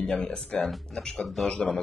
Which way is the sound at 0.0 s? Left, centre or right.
Left.